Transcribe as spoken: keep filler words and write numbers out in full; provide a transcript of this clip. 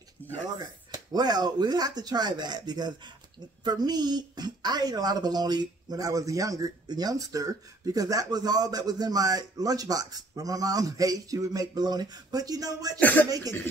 Yes. Okay. Well, we have to try that because for me, I ate a lot of bologna when I was a younger youngster because that was all that was in my lunchbox. When my mom made, she would make bologna. But you know what? She would make it.